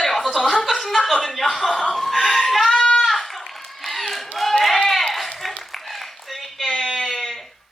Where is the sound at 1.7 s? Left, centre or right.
Centre.